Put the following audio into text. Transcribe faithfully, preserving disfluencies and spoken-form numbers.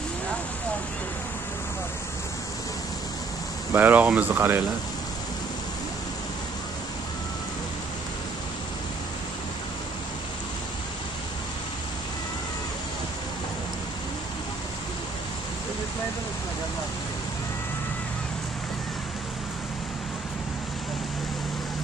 Bayrog'imizni qaranglar.